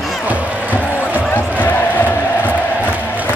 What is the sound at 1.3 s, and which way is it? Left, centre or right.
Basketball bounce, left.